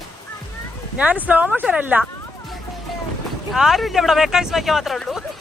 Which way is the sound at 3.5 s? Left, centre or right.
Centre.